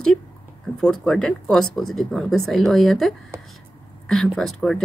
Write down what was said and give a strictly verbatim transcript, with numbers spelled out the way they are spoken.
Fourth quadrant cos positive. তোমালোকে চাই লোৱা ইয়াতে ফাৰ্ষ্ট কোৱাড্ৰেণ্ট।